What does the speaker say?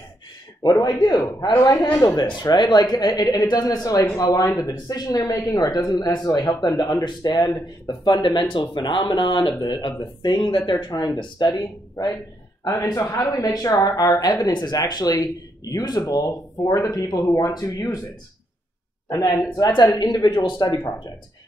What do I do? How do I handle this, right? Like, and it doesn't necessarily align to the decision they're making, or it doesn't necessarily help them to understand the fundamental phenomenon of the thing that they're trying to study, right? And so how do we make sure our evidence is actually usable for the people who want to use it? And then, so that's at an individual study project.